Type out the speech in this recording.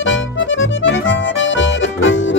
(no speech)